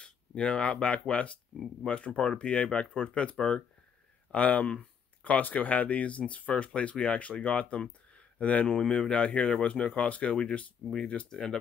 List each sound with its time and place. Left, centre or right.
0.0 s speech: left
2.3 s speech: left
4.3 s speech: left
10.9 s speech: centre